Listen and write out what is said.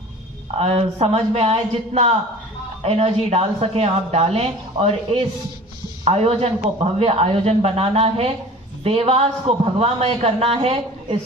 समझ में आए, जितना एनर्जी डाल सकें आप डालें और इस आयोजन को भव्य आयोजन बनाना है, देवास को भगवामय करना है। इस।